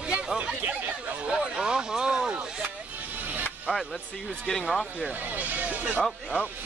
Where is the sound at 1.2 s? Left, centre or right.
Right.